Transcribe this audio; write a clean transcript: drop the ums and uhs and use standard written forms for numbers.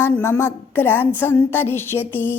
మమగ్రాన్ సంతరిష్యతి.